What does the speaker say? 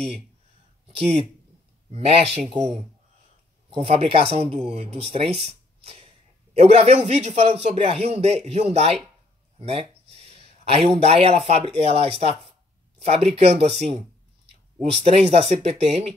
Que mexem com fabricação dos trens. Eu gravei um vídeo falando sobre a Hyundai, né? A Hyundai, ela está fabricando, assim, os trens da CPTM.